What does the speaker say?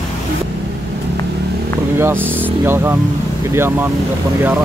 Bergegas tinggalkan kediaman Kertanegara.